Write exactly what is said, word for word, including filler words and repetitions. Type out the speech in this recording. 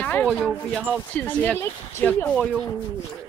Går jo, for jeg har jo tid, så jeg, jeg går jo.